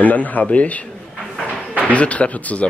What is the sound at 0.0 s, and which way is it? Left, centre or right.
Speech, left.